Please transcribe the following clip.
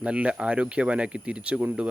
നല്ല ആരോഗ്യവാനാക്കി തിരിച്ചു കൊണ്ടുവന്ന.